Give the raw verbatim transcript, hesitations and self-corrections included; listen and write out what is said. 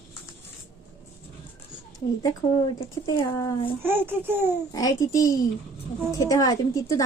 এই দেখো, এটা খেতে হয়। এই তিতি, খেতে হয়। তুমি তিত্তু।